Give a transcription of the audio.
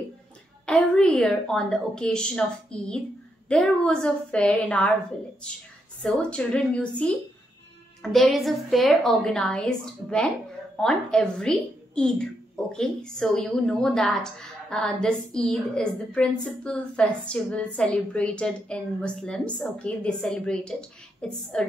Every year on the occasion of Eid, there was a fair in our village. So children, you see, there is a fair organized when? On every Eid. Okay, so you know that this Eid is the principal festival celebrated in Muslims. Okay, they celebrate it. It's a